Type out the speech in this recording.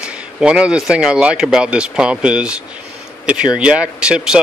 One other thing I like about this pump is if your yak tips